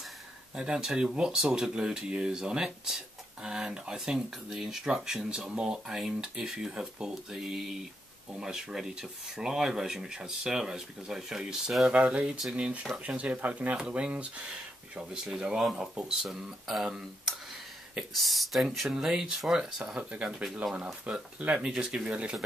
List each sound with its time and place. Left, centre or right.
0.6 s speech: centre
12.0 s speech: right